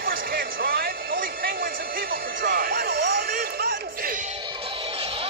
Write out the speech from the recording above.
Can't drive. Only penguins and people can drive. What do all these buttons do?